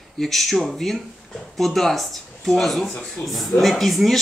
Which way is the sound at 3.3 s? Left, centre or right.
Centre.